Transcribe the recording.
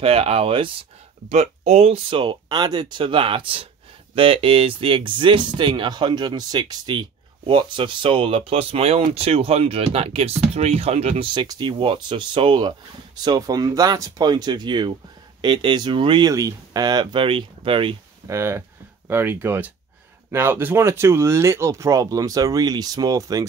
hours, but also added to that, there is the existing 160 watts of solar plus my own 200, that gives 360 watts of solar. So from that point of view, it is really very, very, very good. Now, there's one or two little problems, they're really small things.